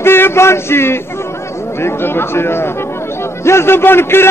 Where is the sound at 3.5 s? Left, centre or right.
Left.